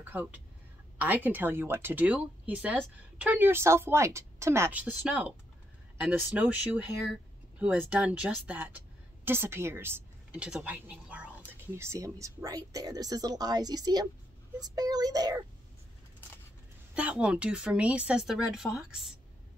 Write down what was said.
Coat. "I can tell you what to do," he says. "Turn yourself white to match the snow." And the snowshoe hare, who has done just that, disappears into the whitening world. Can you see him? He's right there. There's his little eyes. You see him? He's barely there. "That won't do for me," says the red fox.